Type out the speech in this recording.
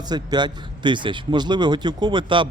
25 тисяч. Можливий готівковий та